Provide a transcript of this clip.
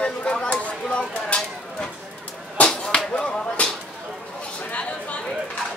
Rice pulao.